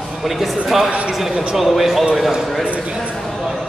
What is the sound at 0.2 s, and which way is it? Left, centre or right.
A man's voice, centre.